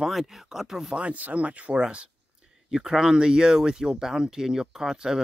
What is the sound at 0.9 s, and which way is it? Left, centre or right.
Speech, right.